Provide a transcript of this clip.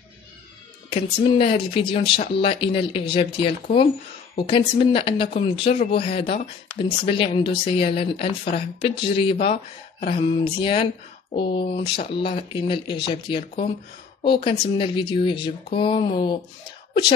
كنتمنى هذا الفيديو ان شاء الله ينال الإعجاب ديالكم، وكنتمنى انكم تجربوا هذا. بالنسبة اللي عنده سيلان الأنف راه بالتجربة راه مزيان، وان شاء الله ينال الإعجاب ديالكم. وكنتمنى الفيديو يعجبكم.